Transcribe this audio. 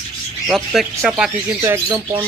প্রত্যেকটা পাখি কিন্তু একদম।